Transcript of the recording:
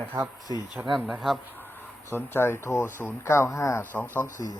นะครับ4 channel นะครับ สนใจโทร 095 224